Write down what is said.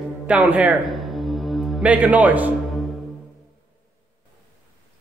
Down here. Make a noise.